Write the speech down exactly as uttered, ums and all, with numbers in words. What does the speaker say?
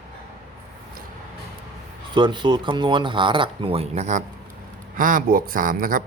ส่วนสูตรคำนวณหาหลักหน่วยนะครับห้าบวกสามนะครับ